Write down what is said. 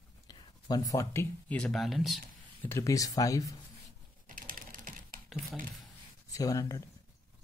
140 is a balance with rupees 5 to 5, 700.